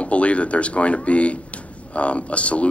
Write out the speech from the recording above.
Believe that there's going to be a solution.